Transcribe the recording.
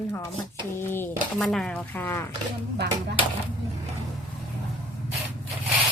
หอมผักชีแล้วก็มะนาวค่ะ บังปะ